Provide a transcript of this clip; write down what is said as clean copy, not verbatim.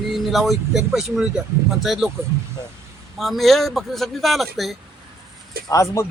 निलाव इत्यादी पैसे मिळतात पंचायत लोक. मग आम्ही हे बकरीसाठी जावं लागतंय. आज मग.